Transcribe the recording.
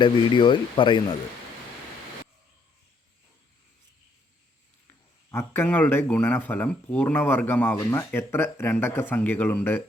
വീഡിയോയിൽ പറയുന്നത്. അക്കങ്ങളുടെ ഗുണനഫലം പൂർണ്ണവർഗമാകുന്ന എത്ര രണ്ടക്ക സംഖ്യകളുണ്ട്?